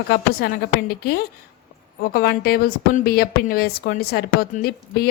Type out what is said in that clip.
ఒక కప్పు శనగపిండికి ఒక 1 table spoon బియ్యం పిండి వేసుకోండి, సరిపోతుంది.